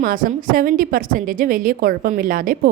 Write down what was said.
മാസം 70% വലിയ കുഴപ്പമില്ലാതെ പോകും.